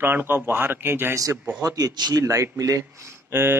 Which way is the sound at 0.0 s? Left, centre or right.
Right.